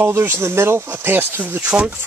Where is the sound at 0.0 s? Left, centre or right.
Right.